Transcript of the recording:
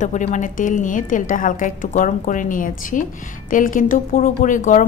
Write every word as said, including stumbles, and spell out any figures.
পরিমাণে তেল নিয়ে তেলটা হালকা একটু গরম করে নিয়েছি। তেল কিন্তু পুরোপুরি গরম।